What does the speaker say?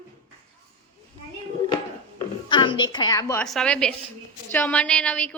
આમ દેખાય. આ બસ, હવે બેસ. જો મને નવી.